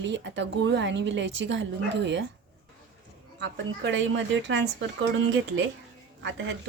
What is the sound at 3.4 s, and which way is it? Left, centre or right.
A woman's voice, right.